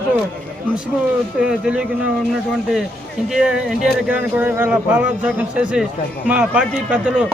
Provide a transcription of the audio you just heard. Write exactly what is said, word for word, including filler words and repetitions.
ముసుగు తె- తెలియకుండా ఉన్నటువంటి ఎన్టీఆర్ ఎన్టీఆర్ విగ్రహాన్ని కూడా ఇవాళ పాలాభిషేకం చేసి మా పార్టీ పెద్దలు.